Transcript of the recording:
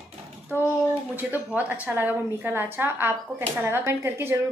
तो मुझे तो बहुत अच्छा लगा मम्मी का लाछा, आपको कैसा लगा कमेंट करके ज़रूर।